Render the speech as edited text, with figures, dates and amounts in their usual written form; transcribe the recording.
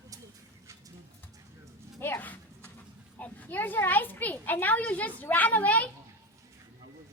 Here. And here's your ice cream. And now you just ran away?